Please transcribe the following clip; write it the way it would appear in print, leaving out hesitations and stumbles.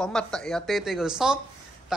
Có mặt tại TTG Shop.